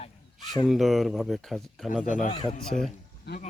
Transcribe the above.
সুন্দরভাবে খানা দানা খাচ্ছে।